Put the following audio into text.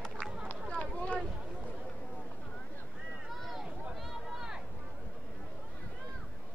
Go, boys.